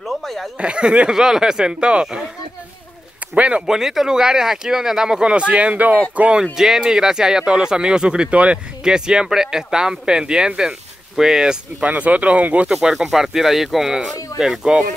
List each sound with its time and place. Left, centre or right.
0.0 s a sound: centre
0.6 s speech: centre
3.3 s speech: centre
6.4 s speech: centre
11.8 s speech: centre
12.6 s speech: centre